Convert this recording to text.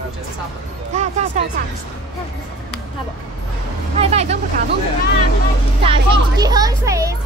Hoje é sábado. Tá. Tá bom. Vai, vai, vamos pra cá, vamos pra cá. Tá, gente, que rancho é esse?